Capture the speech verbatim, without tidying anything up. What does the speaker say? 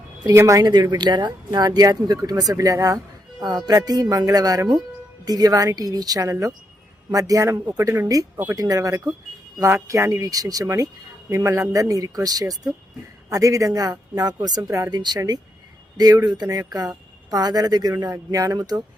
ప్రియమైన దేవుడి బిడ్డలారా, నా ఆధ్యాత్మిక కుటుంబ సభ్యులారా, ఆ, ప్రతి మంగళవారము దివ్యవాణి టీవీ ఛానల్లో మధ్యాహ్నం ఒకటి నుండి ఒకటిన్నర వరకు వాక్యాన్ని వీక్షించమని మిమ్మల్ని అందరినీ రిక్వెస్ట్ చేస్తూ, అదేవిధంగా నా కోసం ప్రార్థించండి. దేవుడు తన యొక్క పాదాల దగ్గర ఉన్న జ్ఞానముతో.